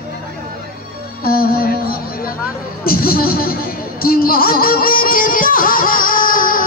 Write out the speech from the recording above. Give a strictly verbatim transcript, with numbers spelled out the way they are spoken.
कि मन में जे तोहरा।